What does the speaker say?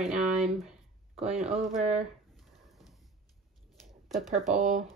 Right now I'm going over the purple.